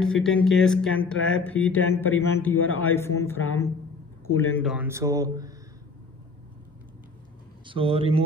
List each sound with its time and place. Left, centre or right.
0.0 s speech: centre
4.4 s speech: centre
7.6 s speech: centre